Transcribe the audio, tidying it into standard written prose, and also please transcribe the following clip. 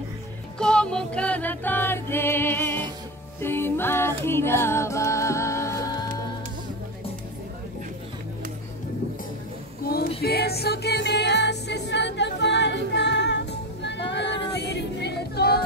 Como cada tarde te imaginaba. Confieso que me hace tanta falta para decirte todo.